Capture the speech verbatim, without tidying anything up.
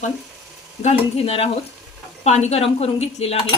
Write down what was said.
आपण घालून घेणार आहोत. पाणी गरम करून घेतलेलं आहे.